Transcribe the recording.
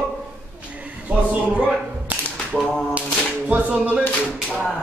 Twice on the right. Twice on the left.